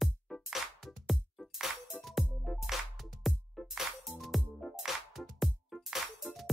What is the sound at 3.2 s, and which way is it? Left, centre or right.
Music, centre.